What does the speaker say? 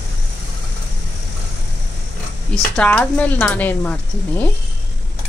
ಇಷ್ಟಾದಮೇಲೆ ನಾನೇನು ಮಾಡ್ತೀನಿ,